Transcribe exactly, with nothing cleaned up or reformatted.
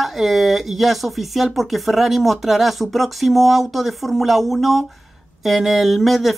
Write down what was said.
Eh, y ya es oficial porque Ferrari mostrará su próximo auto de Fórmula uno en el mes de